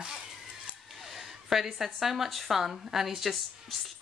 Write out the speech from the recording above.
Freddie's had so much fun and he's just